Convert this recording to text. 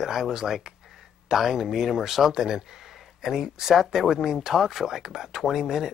That I was like dying to meet him or something. And he sat there with me and talked for like about 20 minutes.